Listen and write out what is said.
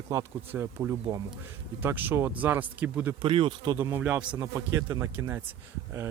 Кладку це по-любому. І так що от зараз такий буде період, хто домовлявся на пакети на кінець.